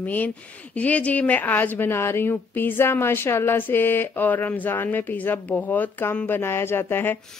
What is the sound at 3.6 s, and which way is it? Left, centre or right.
Speech, left.